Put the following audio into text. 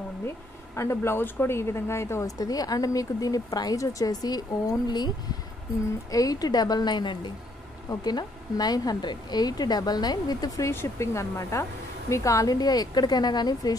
ఉంది. And blouse కూడా ఈ విధంగా అయితే వస్తుంది. అండ్ మీకు దీని ప్రైస్ వచ్చేసి ఓన్లీ 899 అండి. ఓకేనా? 900, 899 with free shipping అనమాట. మీకు ఆల్ ఇండియా ఎక్కడికైనా కానీ ఫ్రీ.